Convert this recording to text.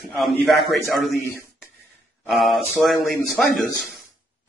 evaporates out of the soil-laden sponges.